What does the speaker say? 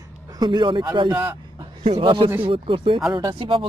উনি অনেকটাই অস্বস্তি বোধ করছে। আলুটা চিপা।